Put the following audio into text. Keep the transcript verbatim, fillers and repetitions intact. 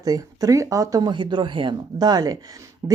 Три атоми гідрогену. Далі.